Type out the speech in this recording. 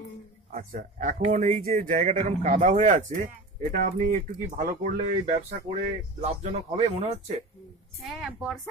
আচ্ছা, এখন এই যে জায়গাটা এরকম কাদা হয়ে আছে, এটা আপনি একটু কি ভালো করলে এই ব্যবসা করে লাভজনক হবে মনে হচ্ছে? হ্যাঁ, বর্ষা।